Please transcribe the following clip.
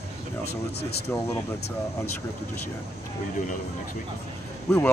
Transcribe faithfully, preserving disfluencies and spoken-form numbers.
You know, so it's, it's still a little bit uh, unscripted just yet. Will you do another one next week? We will.